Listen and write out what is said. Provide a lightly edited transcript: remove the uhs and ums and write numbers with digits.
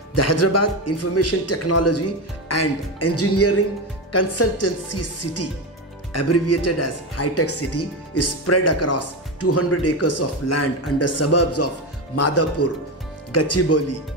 The Hyderabad Information Technology and Engineering Consultancy City, abbreviated as Hitec City, is spread across 200 acres of land under suburbs of Madhapur, Gachibowli,